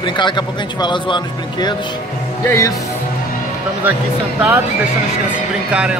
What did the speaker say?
Brincar, daqui a pouco a gente vai lá zoar nos brinquedos. E é isso. Estamos aqui sentados, deixando as crianças brincarem.